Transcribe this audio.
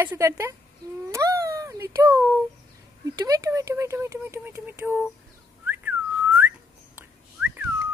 ऐसे करते हैं, मिठू मिठू मिठू मिठू मिठू मिठू मिठू मिठू मिठू।